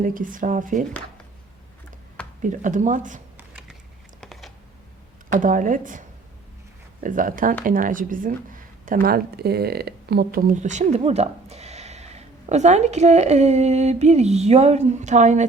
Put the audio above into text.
Melek İsrafil, bir adım at, adalet ve zaten enerji bizim temel mottomuzdu. Şimdi burada özellikle bir yön tayin.